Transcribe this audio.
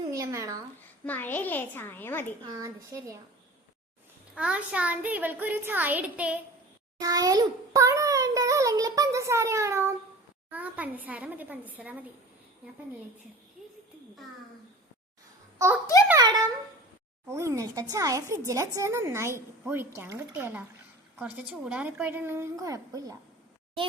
എന്തെങ്കിലും വേണോ? മഴയില്ലേ, ചായ മതി. ആ, അത് ശരിയാ. ആ ശാന്തി, ഇവൾക്കൊരു ചായ എടുത്തേ. ചായയിൽ ഉപ്പാണോ വേണ്ടത് അല്ലെങ്കിൽ പഞ്ചസാരയാണോ? ആ, പഞ്ചസാര മതി, പഞ്ചസാര മതി. ഞാൻ പറഞ്ഞില്ലേ ചെറിയ. Okay madam. ഓ, ഇന്നലത്തെ ചായ ഫ്രിഡ്ജിൽ വെച്ചത് നന്നായി. ഇപ്പൊ ഒഴിക്കാൻ കിട്ടിയല്ലോ. കുറച്ച് ചൂടാറിപ്പോയിട്ടുണ്ടെങ്കിലും കുഴപ്പമില്ല.